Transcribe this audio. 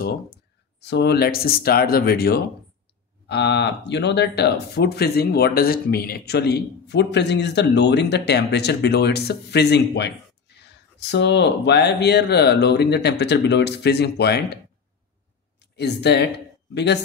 So let's start the video. You know that food freezing, what does it mean? Actually, food freezing is the lowering the temperature below its freezing point. So why we are lowering the temperature below its freezing point is that because